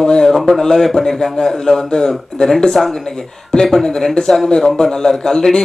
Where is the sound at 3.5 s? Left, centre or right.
Left.